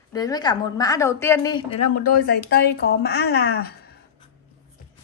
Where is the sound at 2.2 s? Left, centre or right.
Left.